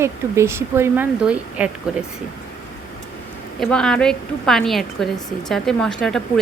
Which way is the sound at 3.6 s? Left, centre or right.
Centre.